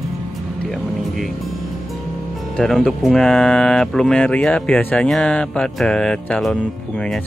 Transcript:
Dia meninggi. Dan untuk bunga plumeria biasanya pada calon bunganya